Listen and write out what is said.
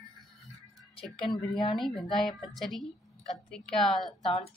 Chicken biryani, வெங்காய பச்சடி, கத்திரிக்காய் தாளிச்ச.